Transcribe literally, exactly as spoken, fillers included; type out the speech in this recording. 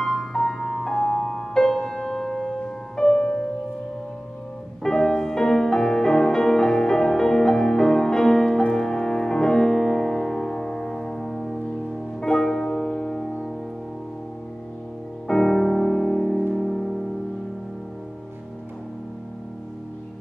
(no speech)